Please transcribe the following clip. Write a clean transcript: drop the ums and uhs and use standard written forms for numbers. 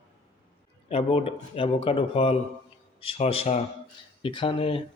Avocado ফল, শসা। এখানে।